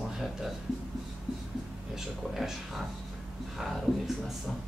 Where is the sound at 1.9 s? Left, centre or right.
Centre.